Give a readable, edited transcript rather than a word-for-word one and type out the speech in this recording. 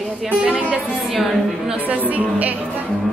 Estoy en plena indecisión. No sé si esta.